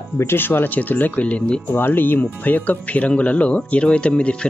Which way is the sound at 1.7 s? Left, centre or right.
Left.